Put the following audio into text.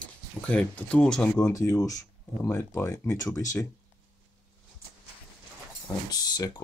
Okay, the tools I'm going to use are made by Mitsubishi and Seco.